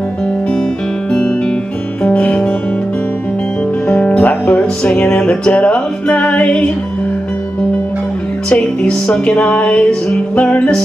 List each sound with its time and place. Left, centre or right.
2.0 s music: left
3.8 s music: left
8.5 s music: centre